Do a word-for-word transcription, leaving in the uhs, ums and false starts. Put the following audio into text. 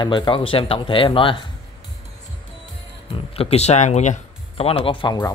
Mời các bác cùng xem tổng thể em nó nè. Cực kỳ sang luôn nha. Các bác nào có phòng rộng.